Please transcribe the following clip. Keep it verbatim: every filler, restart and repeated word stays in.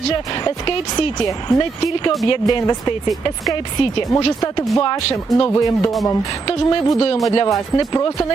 Адже Escape City не тільки об'єкт для інвестицій. Escape City може стати вашим новим домом. Тож ми будуємо для вас не просто.